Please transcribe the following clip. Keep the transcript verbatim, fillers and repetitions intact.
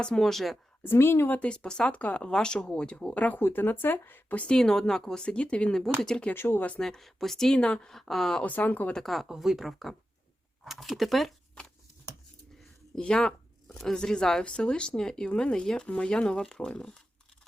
Може змінюватись посадка вашого одягу. Рахуйте на це, постійно однаково сидіти він не буде, тільки якщо у вас не постійна а, осанкова така виправка. І тепер я зрізаю все лишнє, і в мене є моя нова пройма.